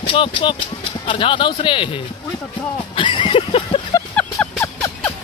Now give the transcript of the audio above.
पोक, पोक। अरझा दउस रे।